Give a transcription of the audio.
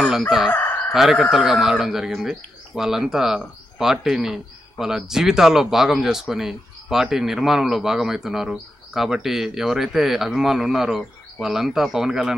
వాళ్ళంతా కార్యకర్తలుగా మారడం జరిగింది. వాళ్ళంతా పార్టీని వాళ్ళ జీవితాల్లో భాగం చేసుకొని పార్టీ నిర్మాణంలో భాగమవుతున్నారు. కాబట్టి ఎవరైతే అభిమానులు ఉన్నారో వాళ్ళంతా పవన్ కళ్యాణ్.